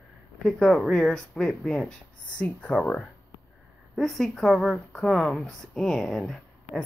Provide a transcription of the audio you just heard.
Pickup rear split bench seat cover. This seat cover comes in as